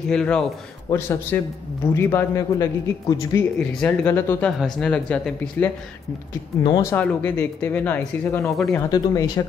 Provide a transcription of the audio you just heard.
खेल रहा हो। और सबसे बुरी बात मेरे को लगी कि कुछ भी रिजल्ट गलत होता है हंसने लग जाते हैं। पिछले 9 साल हो गए देखते हुए ना आईसीसी का नॉकआउट, यहाँ तो तुम एशिया।